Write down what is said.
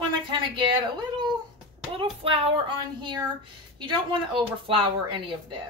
Want to kind of get a little flour on here. You don't want to over flour any of this.